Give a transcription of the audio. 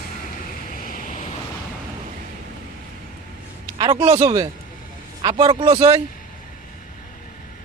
আরো ক্লোজ হবে আপু, আরো ক্লোজ হয়।